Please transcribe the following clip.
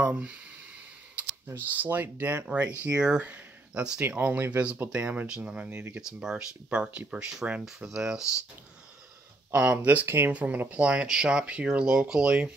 There's a slight dent right here. That's the only visible damage, and then I need to get some Barkeeper's Friend for this. This came from an appliance shop here locally.